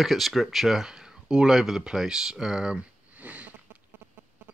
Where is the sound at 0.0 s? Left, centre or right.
Centre.